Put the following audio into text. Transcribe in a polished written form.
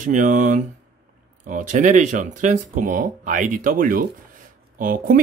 보시면 Generation Transformer IDW. Comic.